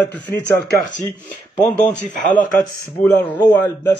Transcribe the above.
الفنيته ال Cartier، pendentif حلقات السبوله الروعة البنات.